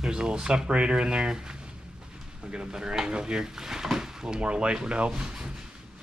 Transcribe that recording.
There's a little separator in there. I'll get a better angle here. A little more light would help.